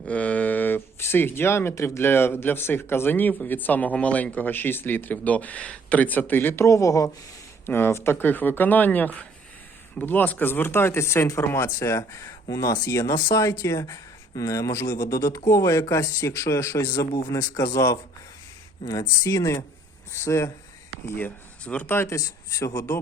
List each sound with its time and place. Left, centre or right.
0.1 s speech: left
6.7 s speech: left
7.7 s speech: left
17.1 s speech: left
17.4 s speech: left
18.9 s speech: left
20.1 s speech: left
21.2 s speech: left
22.0 s a man's voice: left